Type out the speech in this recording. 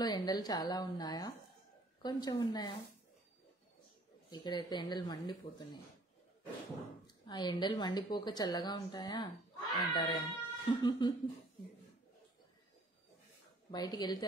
ఎండలు చాలా ఉన్నాయా? కొంచెం ఉన్నాయా? ఇక్కడైతే ఎండలు మండిపోతున్నాయి. ఆ ఎండలు మండిపోక చల్లగా ఉంటాయా అంటారేమో. బయటికి వెళ్తే.